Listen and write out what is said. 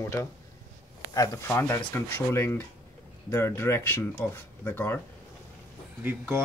Motor at the front that is controlling the direction of the car. We've got